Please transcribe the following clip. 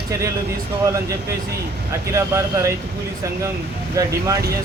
చర్యలు తీసుకోవాలని చెప్పేసి అఖిల భారత రైతు కూలీ సంఘంగా డిమాండ్ చేస్తూ.